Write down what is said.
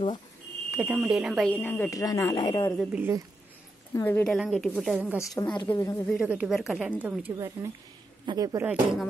ரூபா கட்ட முடியல. பையன் தான் கட்டுறான். 4000 வருது பில்லு. உங்கள் வீடெல்லாம் கட்டி போட்டு அதுவும் கஷ்டமாக இருக்குது. வீடு கட்டி பாரு, கல்யாணத்தை முடிச்சு பாருன்னு நகை பூரா வச்சு எங்கள்.